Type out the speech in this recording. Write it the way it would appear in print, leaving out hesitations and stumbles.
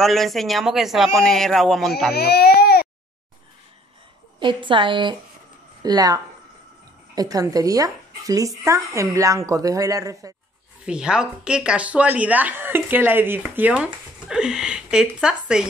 Os lo enseñamos, que se va a poner Raúl a montarlo. Esta es la estantería Flista en blanco. Dejo ahí la referencia. Fijaos qué casualidad que la edición esta se